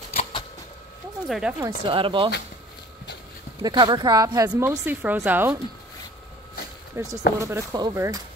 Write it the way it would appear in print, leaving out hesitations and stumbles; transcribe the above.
Those ones are definitely still edible. The cover crop has mostly froze out. There's just a little bit of clover.